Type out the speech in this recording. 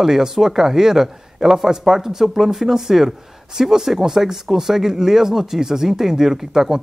Falei, a sua carreira, ela faz parte do seu plano financeiro. Se você consegue ler as notícias e entender o que está acontecendo,